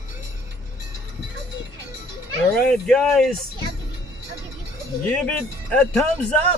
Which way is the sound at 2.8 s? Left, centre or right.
Centre.